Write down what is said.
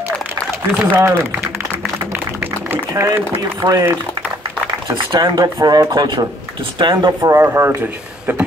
This is Ireland. We can't be afraid to stand up for our culture, to stand up for our heritage. The